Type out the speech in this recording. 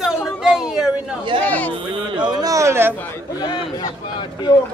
Unu deh here, yuh know. Yeah. But we nah left.